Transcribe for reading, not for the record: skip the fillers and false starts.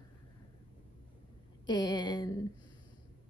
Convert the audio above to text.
And